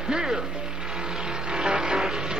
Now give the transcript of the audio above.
Here.